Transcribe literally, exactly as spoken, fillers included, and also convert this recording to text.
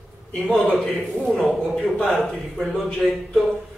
In modo che uno o più parti di quell'oggetto.